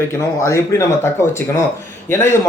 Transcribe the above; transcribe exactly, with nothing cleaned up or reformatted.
வைக்கணும், அதை எப்படி நம்ம தக்க வச்சுக்கணும்? ஏன்னா இது.